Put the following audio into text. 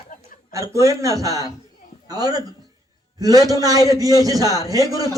আর কোয়েন না স্যার, আমার নতুন আইরে বিয়ে হয়েছে স্যার, হে গুরু।